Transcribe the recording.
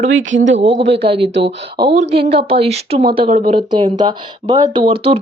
Weak ಹಿಂದೆ ಹೋಗಬೇಕಾಗಿತ್ತು, ಅವ್ರಿಗೆ ಹೆಂಗಪ್ಪ ಇಷ್ಟು ಮತಗಳು ಬರುತ್ತೆ ಅಂತ. ಬಟ್ ವರ್ತೂರ್.